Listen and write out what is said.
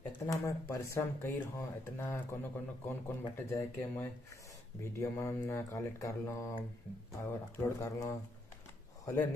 इतना मैं परिश्रम कर रहा, इतना कोनो कोनो कौन कौन बाटे जाए के मैं वीडियो मन कलेक्ट कर लो और अपलोड कर लो होले।